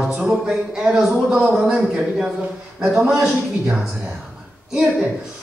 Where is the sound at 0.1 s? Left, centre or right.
Centre.